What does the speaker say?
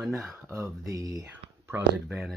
One of the Project